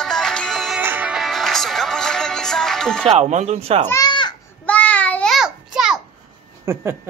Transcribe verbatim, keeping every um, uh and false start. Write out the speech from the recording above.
Daqui, seu Campos organizado. Um tchau, manda um tchau. Tchau, valeu, tchau.